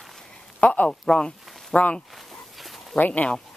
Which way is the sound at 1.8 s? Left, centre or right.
Left.